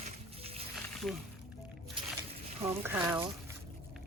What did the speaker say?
นี่ หอมขาว